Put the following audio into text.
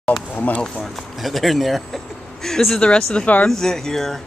My whole farm. They're in there. This is the rest of the farm? This is it here.